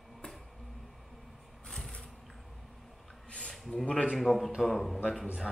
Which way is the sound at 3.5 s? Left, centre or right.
Centre.